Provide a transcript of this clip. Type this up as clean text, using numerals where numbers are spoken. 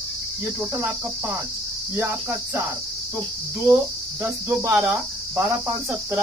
ये टोटल आपका 5, ये आपका 4, तो 2 10 2 12, 12 5 17।